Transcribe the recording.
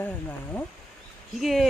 자라나요? 이게.